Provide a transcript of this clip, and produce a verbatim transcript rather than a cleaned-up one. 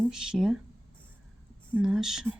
Ще нашу.